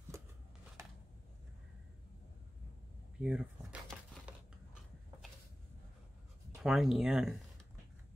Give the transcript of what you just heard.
Beautiful. Kuan Yin.